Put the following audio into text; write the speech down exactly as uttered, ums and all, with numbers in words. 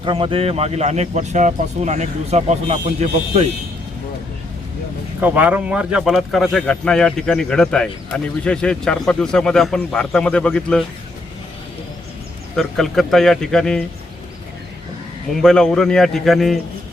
महाराष्ट्रामध्ये मागील अनेक वर्षापासून, अनेक दिवसापासून आपण जे बघतोय का वारंवार ज्या बलात्काराच्या घटना या ठिकाणी घडत आहे आणि विशेष हे चार पाच दिवसामध्ये आपण भारतामध्ये बघितलं तर कलकत्ता या ठिकाणी, मुंबईला उरण या ठिकाणी.